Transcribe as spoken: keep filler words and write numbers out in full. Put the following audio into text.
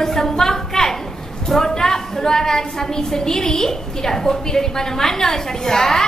Persembahkan produk keluaran kami sendiri, tidak kopi dari mana-mana syarikat.